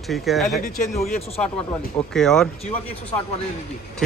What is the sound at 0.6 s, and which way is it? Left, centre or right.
Speech, left.